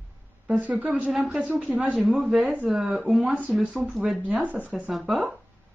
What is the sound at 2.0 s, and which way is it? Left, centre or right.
Speech, centre.